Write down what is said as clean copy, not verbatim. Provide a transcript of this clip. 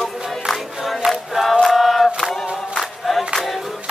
En el trabajo hay que luchar.